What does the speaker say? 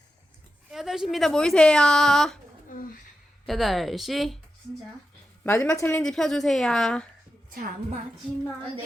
8시입니다. 모이세요. 8시. 진짜? 마지막 챌린지 펴주세요. 자, 마지막.